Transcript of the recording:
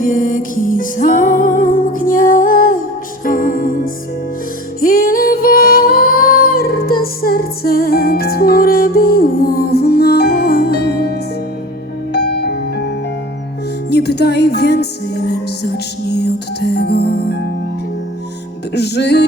Wieki zamknie czas. Ile warte serce, które biło w nas. Nie pytaj więcej, lecz zacznij od tego, by żyć.